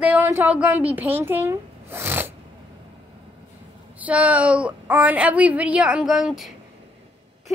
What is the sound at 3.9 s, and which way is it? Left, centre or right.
A woman's voice, centre.